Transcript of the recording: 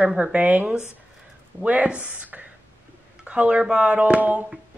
Trim her bangs, whisk, color bottle.